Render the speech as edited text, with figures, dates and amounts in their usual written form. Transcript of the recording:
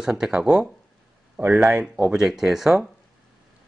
선택하고 Align Object에서.